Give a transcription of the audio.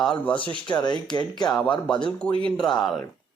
வசிஷ்டரை கேட்க அவர் பதில் கூறுகின்றார்.